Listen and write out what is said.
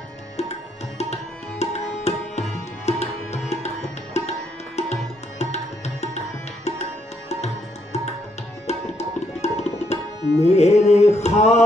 मेरे।